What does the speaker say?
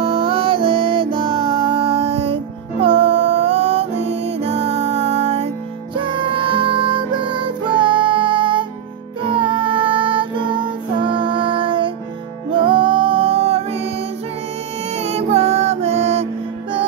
Silent night, holy night, shepherds quake at the sight, glory stream from heaven.